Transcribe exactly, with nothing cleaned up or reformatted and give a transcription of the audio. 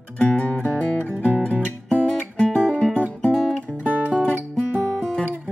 (no speech)